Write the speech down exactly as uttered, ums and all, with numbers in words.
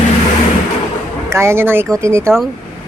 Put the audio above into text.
Kaya niya nang ikutin itong.